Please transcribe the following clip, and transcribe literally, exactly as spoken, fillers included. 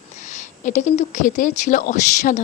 এটা কিন্তু খেতে ছিল অসাধারণ।